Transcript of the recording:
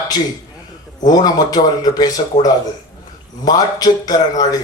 மாற்றி ஊனமுற்றவர் என்று பேசக்கூடாது, மாற்றுத்திறனாளி.